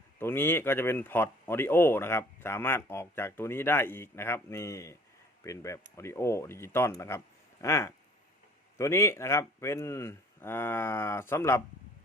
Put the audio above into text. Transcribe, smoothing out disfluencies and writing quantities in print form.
ตรงนี้ก็จะเป็นพอร์ต audio นะครับ สามารถออกจากตัวนี้ได้อีกนะครับ นี่เป็นแบบ audio ดิจิตอลนะครับ ตัวนี้นะครับเป็น สำหรับ